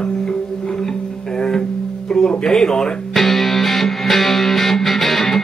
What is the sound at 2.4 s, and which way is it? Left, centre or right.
Speech, centre.